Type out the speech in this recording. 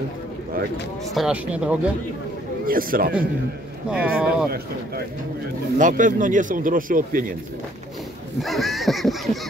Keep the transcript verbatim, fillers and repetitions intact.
Tak. Strasznie drogie? Nie strasznie. No, Na pewno nie są droższe od pieniędzy.